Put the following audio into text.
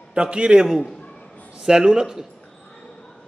ટકી રહેવું સહેલું નથી.